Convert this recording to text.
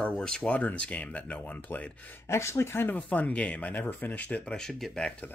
Wars Squadrons game that no one played. Actually kind of a fun game. I never finished it, but I should get back to that.